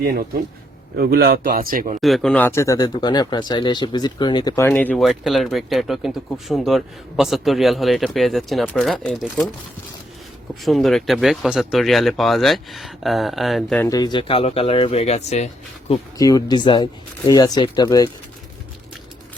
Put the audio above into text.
দিয়ে নতুন, ওগুলা তো আছে, এখনো আছে তাদের দোকানে, আপনারা চাইলে এসে ভিজিট করে নিতে পারেন। এই যে হোয়াইট কালারের ব্যাগটা, এটাও কিন্তু খুব সুন্দর, 75 রিয়াল হলে এটা পেয়ে যাচ্ছেন আপনারা। এই দেখুন, খুব সুন্দর একটা ব্যাগ, 75 রিয়ালে পাওয়া যায়। দেন এই যে কালো কালারের ব্যাগ আছে, খুব কিউট ডিজাইন। এই আছে একটা ব্যাগ।